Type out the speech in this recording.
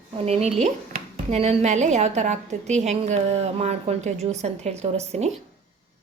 ನೆನಿಲಿ. ನೆನೆದ ಮೇಲೆ ಯಾವ ಥರ ಆಗ್ತೈತಿ, ಹೆಂಗೆ ಮಾಡ್ಕೊಳ್ತೀವಿ ಜ್ಯೂಸ್ ಅಂತ ಹೇಳಿ ತೋರಿಸ್ತೀನಿ.